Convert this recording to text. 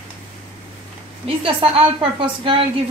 It's just an all-purpose girl, give